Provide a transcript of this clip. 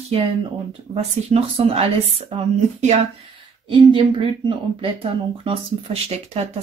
Und was sich noch so alles ja, in den Blüten und Blättern und Knospen versteckt hat.